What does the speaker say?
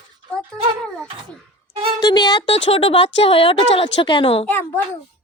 Auto চালাচ্ছি। তুমি এত ছোট বাচ্চা হয়ে অটো চালাচ্ছ কেন? বড়।